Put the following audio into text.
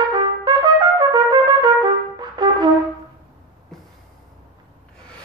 (no speech)